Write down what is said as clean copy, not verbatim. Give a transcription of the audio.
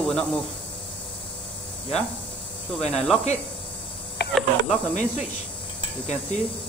Will not move. Yeah. So when I lock it, I lock the main switch, you can see.